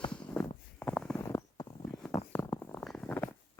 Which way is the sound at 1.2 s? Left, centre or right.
Left.